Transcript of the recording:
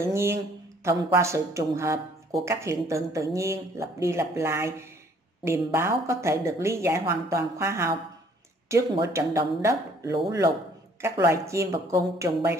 Nhiên, thông qua sự trùng hợp của các hiện tượng tự nhiên lặp đi lặp lại, điềm báo có thể được lý giải hoàn toàn khoa học. Trước mỗi trận động đất, lũ lụt, các loài chim và côn trùng bay.